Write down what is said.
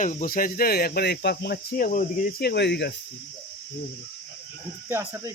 বসে আছি তো, একবার এক পাক মারছি, একবার ওদিকে যাচ্ছি, একবার এদিকে আসছি। ঘুরতে আসাটাই।